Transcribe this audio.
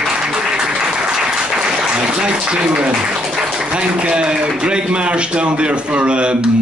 I'd like to thank Greg Marsh down there for